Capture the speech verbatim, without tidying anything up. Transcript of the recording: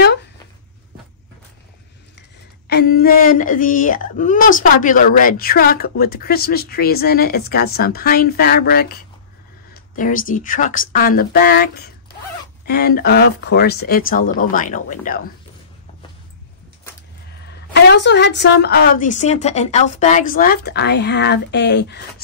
And then the most popular red truck with the Christmas trees in it. It's got some pine fabric. There's the trucks on the back. And of course, it's a little vinyl window. I also had some of the Santa and Elf bags left. I have a